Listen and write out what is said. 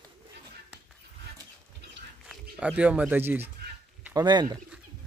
Wapi hao matajiri? Wameenda?